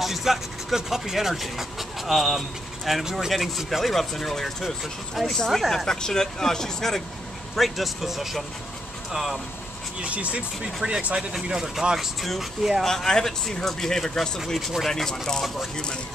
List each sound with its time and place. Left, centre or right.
0.0 s vehicle: centre
0.7 s speech: centre
10.0 s speech: right
11.5 s speech: centre
12.8 s speech: centre